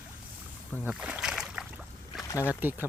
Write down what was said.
เบิ่งครับ หนังกระติกครับ